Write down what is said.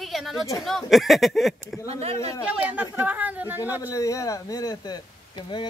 Y en la noche no. Mandaron el día voy a andar trabajando en la noche. Que le dijera, mire, que me venga.